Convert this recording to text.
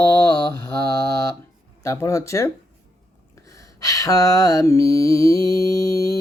হা। তারপর হচ্ছে হামিম।